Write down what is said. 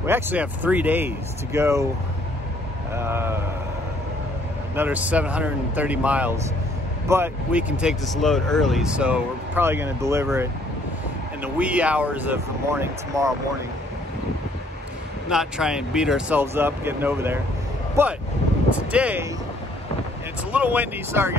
We actually have 3 days to go another 730 miles, but we can take this load early, so we're probably going to deliver it in the wee hours of the morning tomorrow morning. Not try and beat ourselves up getting over there. But today, it's a little windy, sorry.